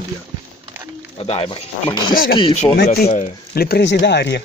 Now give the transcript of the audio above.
Ma dai, ma che schifo. Metti le prese d'aria.